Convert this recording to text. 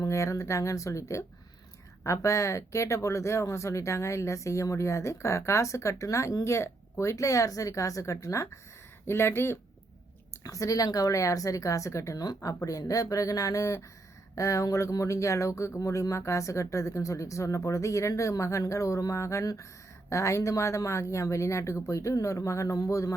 இவங்க இறந்துட்டாங்கன்னு சொல்லிட்டு. அப்போ கேட்ட பொழுது அவங்க சொல்லிட்டாங்க, இல்லை செய்ய முடியாது, காசு கட்டுனா இங்கே குவைட்டில் யார் சரி காசு கட்டுனா, இல்லாட்டி ஸ்ரீலங்காவில் யார் சரி காசு கட்டணும் அப்படின்ட்டு. பிறகு நான் உங்களுக்கு முடிஞ்ச அளவுக்கு முடியுமா காசு கட்டுறதுக்குன்னு சொல்லிட்டு சொன்ன பொழுது 2 மகன்கள், ஒரு மகன் 5 மாதம் ஆகிய வெளிநாட்டுக்கு போயிட்டு, இன்னொரு மகன் 9